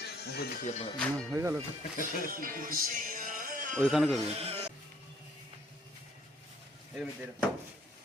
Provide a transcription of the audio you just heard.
না, হয়ে গেল তো। ওইখানে করবো। এর মধ্যে।